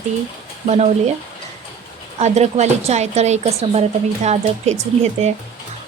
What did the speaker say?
ती बनवली आहे. अद्रकवाली चाय तर एकच नंबर. आता मी इथं अद्रक ठेचून घेते.